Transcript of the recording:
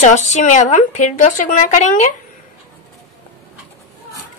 180 में अब हम फिर 2 से गुना करेंगे।